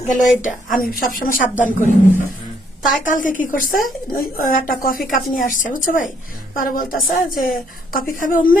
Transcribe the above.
গেল এটা আমি সবসময় সাবধান করি। তাই কালকে কি করছে, একটা কফি কাপ নিয়ে আসছে, বুঝছো ভাই? পরে বলতেছে যে কফি খাবে উম্মে?